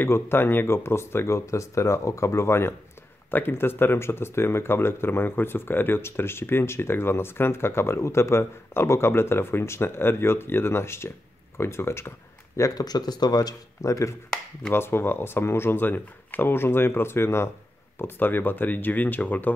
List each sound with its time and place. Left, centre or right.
0.0 s speech: left
12.7 s speech: left
14.7 s speech: left